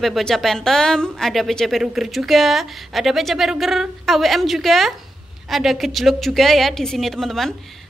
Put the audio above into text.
Bocap Phantom, ada PCP Ruger juga, ada PCP Ruger AWM juga, ada gejluk juga ya di sini teman-teman.